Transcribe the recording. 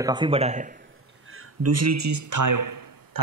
काफ़ी बड़ा है। दूसरी चीज़ थायो।